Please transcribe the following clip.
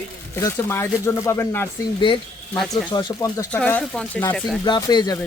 এটা হচ্ছে মায়েদের জন্য পাবেন নার্সিং বেল্ট মাত্র 650 টাকা। 650 টাকা। নার্সিং ব্রা পেয়ে যাবেন।